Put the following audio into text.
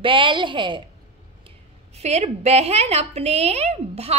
बैल है। फिर बहन अपने भाई।